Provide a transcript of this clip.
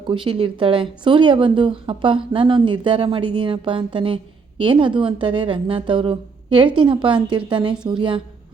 ಖುಷಿಲಿರ್ತಾಳೆ. ಸೂರ್ಯ ಬಂದು, ಅಪ್ಪ ನಾನೊಂದು ನಿರ್ಧಾರ ಮಾಡಿದ್ದೀನಪ್ಪ ಅಂತಾನೆ. ಏನದು ಅಂತಾರೆ ರಂಗನಾಥ್ ಅವರು. ಹೇಳ್ತೀನಪ್ಪ ಅಂತಿರ್ತಾನೆ ಸೂರ್ಯ.